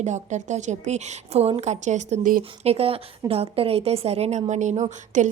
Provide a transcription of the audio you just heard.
డాక్టర్తో చెప్పి phone cut చేస్తుంది. ఇక డాక్టర్ అయితే సరేనమ్మా నేను.